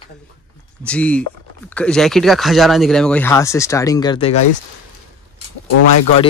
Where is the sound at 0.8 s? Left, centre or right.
Centre.